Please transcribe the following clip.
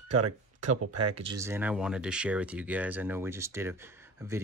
Got a couple packages in I wanted to share with you guys. I know we just did a video.